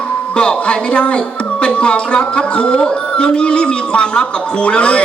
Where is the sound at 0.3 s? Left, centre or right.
Left.